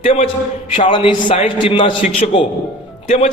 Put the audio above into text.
તેમજ શાળાની સાયન્સ ટીમના શિક્ષકો તેમજ.